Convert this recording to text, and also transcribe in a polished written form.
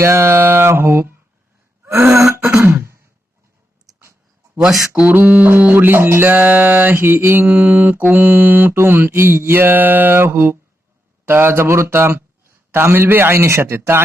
Yahoo. ওয়াশকুরু লিল্লাহি in কুনতুম Yahoo. তা জবর তা, তা মিলবে আইনের সাথে, তা।